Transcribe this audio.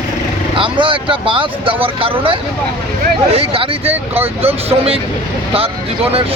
আমরা একটা বাস দেওয়ার কারণে এই গাড়িতে কয়েকজন শ্রমিক তার জীবনের।